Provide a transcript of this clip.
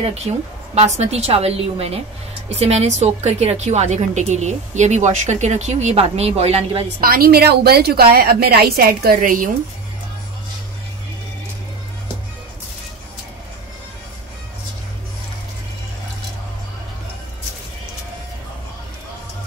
रखी हूँ, बासमती चावल ली हूँ मैंने, इसे मैंने सोक करके रखी हूँ आधे घंटे के लिए। ये भी वॉश करके रखी हूँ, ये बाद में बॉईल आने के बाद। पानी मेरा उबल चुका है, अब मैं राइस ऐड कर रही हूँ।